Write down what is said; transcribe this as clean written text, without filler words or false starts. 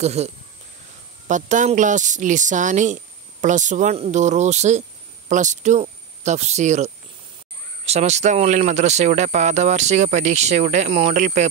10-ാം class ലിസാന്, +1 ദുറൂസ്, +2 തഫ്സീർ. സമസ്ത online മദ്രസയുടെ പാദവാർഷിക പരീക്ഷയുടെ model.